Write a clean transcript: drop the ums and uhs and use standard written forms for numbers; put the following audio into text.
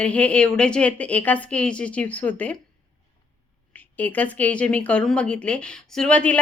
तर हे एवढे जे आहेत ते एकाच केळीचे चिप्स होते. एकच केळीचे मी करून बघितले सुरुवातीला.